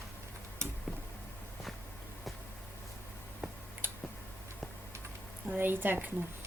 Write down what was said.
Ale i tak, no.